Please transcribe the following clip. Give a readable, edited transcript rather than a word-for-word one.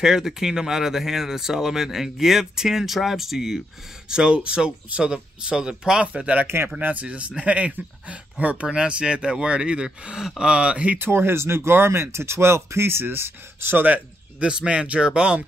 Tear the kingdom out of the hand of Solomon and give 10 tribes to you. So the prophet that I can't pronounce his name or pronunciate that word either, he tore his new garment to 12 pieces so that this man Jeroboam